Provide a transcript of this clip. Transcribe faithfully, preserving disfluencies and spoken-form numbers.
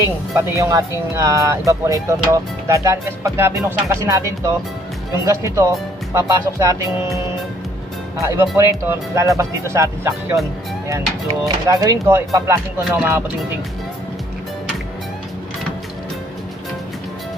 Pati yung ating uh, evaporator, no. Dadaan kasi pagka binuksan kasi natin to, yung gas nito papasok sa ating uh, evaporator, lalabas dito sa ating suction. Ayan. So ang gagawin ko, ipa-flushing ko, no, mga kabutingting.